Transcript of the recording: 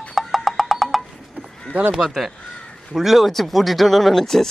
இதானே பார்த்தேன், உள்ள வச்சு பூட்டிட்டோன்னு நினைச்சேன்.